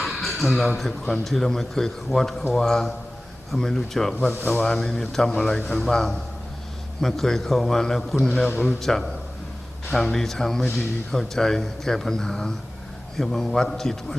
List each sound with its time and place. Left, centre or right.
0.2 s a sound: centre
0.8 s a man's voice: centre
4.3 s speech: left
4.6 s a man's voice: centre